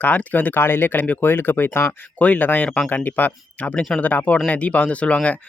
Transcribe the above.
கார்த்திக் வந்து காலையிலே கிளம்பி கோயிலுக்கு போய் தான் கோயிலில் தான் இருப்பான் கண்டிப்பாக அப்படின்னு சொன்னதோட அப்போ உடனே தீபா வந்து சொல்லுவாங்க.